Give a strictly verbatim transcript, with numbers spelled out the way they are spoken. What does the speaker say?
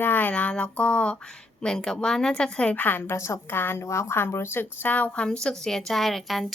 ได้นะแล้วก็เหมือนกับว่าน่าจะเคยผ่านประสบการณ์หรือว่าความรู้สึกเศร้า ความรู้สึกเสียใจหรือการ